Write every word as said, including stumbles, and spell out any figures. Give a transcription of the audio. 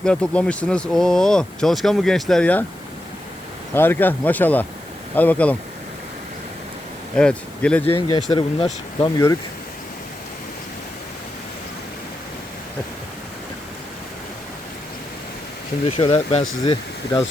Toplamışsınız. Oo, çalışkan bu gençler ya. Harika, maşallah. Hadi bakalım. Evet, geleceğin gençleri bunlar. Tam yörük. Şimdi şöyle ben sizi biraz